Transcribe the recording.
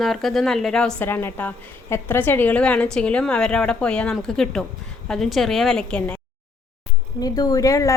അവർക്ക് ഇത് നല്ലൊരു അവസരമാണ് കേട്ടോ. എത്ര ചെടികൾ വേണമെച്ചെങ്കിലും അവരുടെ അവിടെ പോയാൽ നമുക്ക് കിട്ടും, അതും ചെറിയ വിലയ്ക്ക് തന്നെ. ഇനി ദൂരെയുള്ള.